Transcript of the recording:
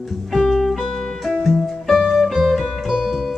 (no speech)